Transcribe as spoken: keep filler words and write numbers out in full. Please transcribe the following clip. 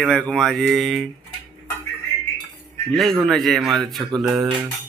बायको माझी लय गुणाची आहे माझं छकुल.